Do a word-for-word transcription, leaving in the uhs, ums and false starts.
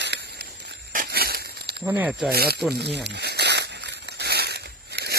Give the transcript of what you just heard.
บ่แน่ใจว่าต้นเอียง